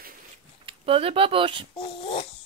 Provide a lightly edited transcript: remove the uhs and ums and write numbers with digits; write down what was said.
Blow the bubbles.